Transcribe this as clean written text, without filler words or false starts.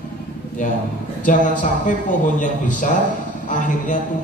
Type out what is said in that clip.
Ya, jangan sampai pohon yang besar akhirnya.